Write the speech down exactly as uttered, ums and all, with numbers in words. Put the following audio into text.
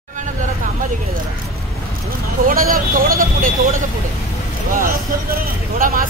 Madam, जरा थांबा तिकडे जरा. थोडंसं थोडंसं पुढे, थोडंसं पुढे, बस. थोडा मास्क.